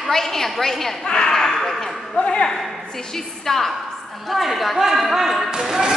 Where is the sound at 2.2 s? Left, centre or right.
Left.